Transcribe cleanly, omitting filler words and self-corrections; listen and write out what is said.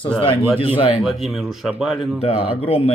Создании дизайна. Владимиру Шабалину. Да, огромное.